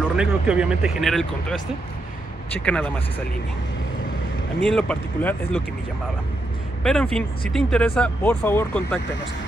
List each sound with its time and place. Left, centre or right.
0.2 s speech: centre
4.6 s speech: centre
6.8 s speech: centre